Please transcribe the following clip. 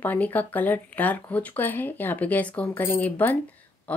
पानी का colour dark हो चुका है। यहाँ पे गैस को हम करेंगे बंद। और